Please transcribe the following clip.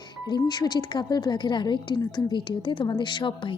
রিমি সুজিত কাপল ব্লগের আরও একটি নতুন ভিডিওতে তোমাদের সবাই।